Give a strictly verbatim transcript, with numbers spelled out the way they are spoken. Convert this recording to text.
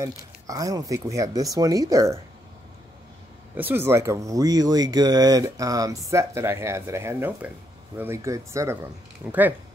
I don't think we had this one either. This was like a really good um, set that I had that I hadn't opened. Really good set of them. Okay.